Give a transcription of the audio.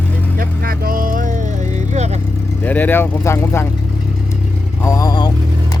แคปหน้าจอไอ้เลือกอะ เดี๋ยวเดี๋ยวเดี๋ยวผมสั่ง เอา